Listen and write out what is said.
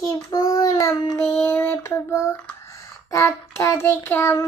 Tat.